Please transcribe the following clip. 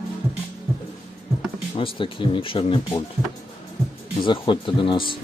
Ось такий мікшерний пульт. Заходьте до нас.